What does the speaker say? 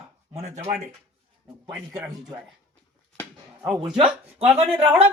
મને જવા દે, ઉપાધિ કરાવી જો. આવું બોલજો કોઈ કોઈ રાવડા.